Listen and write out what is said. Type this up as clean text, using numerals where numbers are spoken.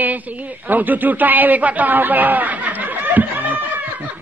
Iki wong dudu tek kok towel.